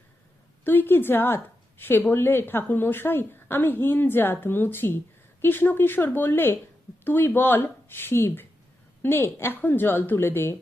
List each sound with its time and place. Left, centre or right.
0.6 s a woman's voice: left